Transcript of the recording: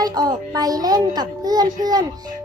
ออกไปเล่นกับเพื่อนๆ